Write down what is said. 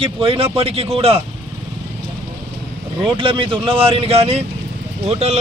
పోయినప్పటికీ కూడా రోడ్ల మీద ఉన్నవారిని కానీ హోటల్.